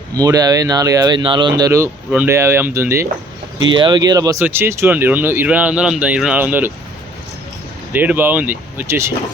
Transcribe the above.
350, 450, 400, 250 అమ్ముతుంది. ఈ 50 కేజీల బస్సు వచ్చి చూడండి 2400 అమ్ముతుంది, 2400. రేటు బాగుంది వచ్చేసి.